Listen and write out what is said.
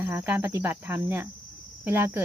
นะคะการปฏิบัติธรรมเนี่ย เวลาเกิด